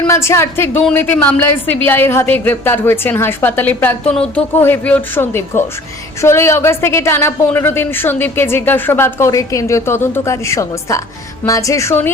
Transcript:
মাঝে আর্থিক দুর্নীতি মামলায় সিবিআই এর হাতে গ্রেপ্তার হয়েছেন হাসপাতালের প্রাক্তন অধ্যক্ষ হেভিওট সন্দীপ ঘোষ। 16ই অগস্ট থেকে টানা 15 দিন সন্দীপকে জিজ্ঞাসাবাদ করে কেন্দ্রীয় তদন্তকারী সংস্থা। মাঝে শনি